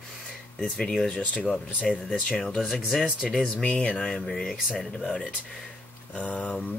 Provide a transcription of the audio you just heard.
This video is just to go up and to say that this channel does exist. It is me, and I am very excited about it.